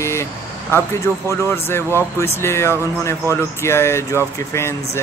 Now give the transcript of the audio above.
आपके जो फॉलोअर्स है वो आपको इसलिए उन्होंने फॉलो किया है, जो आपके फैंस है।